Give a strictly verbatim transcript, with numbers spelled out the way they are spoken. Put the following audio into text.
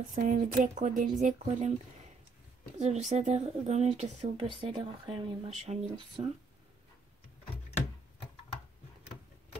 שמים את זה קודם, זה קודם. זה בסדר, גם אם תעשו בסדר אחר ממה שאני עושה.